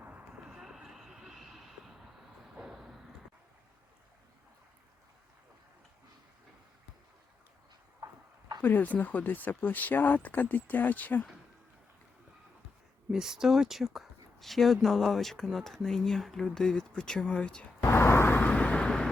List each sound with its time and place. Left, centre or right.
0.0 s vehicle: right
0.5 s vehicle: centre
8.6 s speech: left
13.1 s speech: centre
17.8 s a sound: left
18.4 s vehicle: centre